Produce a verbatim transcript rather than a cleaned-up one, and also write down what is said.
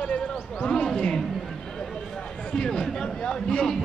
Kamal Jain, skipper David.